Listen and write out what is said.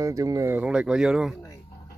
Chung không lệch bao nhiêu đúng không?